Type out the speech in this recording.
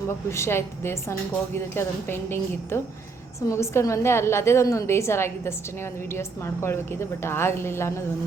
ತುಂಬ ಖುಷಿ ಆಯಿತು ದೇವಸ್ಥಾನಕ್ಕೆ ಹೋಗಿದ್ದಕ್ಕೆ. ಅದೊಂದು ಪೆಂಡಿಂಗ್ ಇತ್ತು, ಸೊ ಮುಗಿಸ್ಕೊಂಡು ಬಂದೆ. ಅಲ್ಲಿ ಅದೇ ಒಂದು ಬೇಜಾರಾಗಿದ್ದು ಅಷ್ಟೇ, ಒಂದು ವೀಡಿಯೋಸ್ ಮಾಡ್ಕೊಳ್ಬೇಕಿತ್ತು, ಬಟ್ ಆಗಲಿಲ್ಲ ಅನ್ನೋದು.